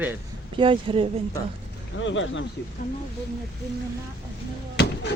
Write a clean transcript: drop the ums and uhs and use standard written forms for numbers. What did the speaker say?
5 гривень, так. Ну, знаєш, нам всі.